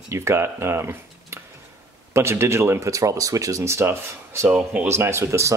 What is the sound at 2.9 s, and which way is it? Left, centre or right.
Speech, right.